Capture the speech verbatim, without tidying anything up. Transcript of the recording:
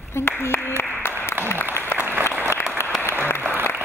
Thank you.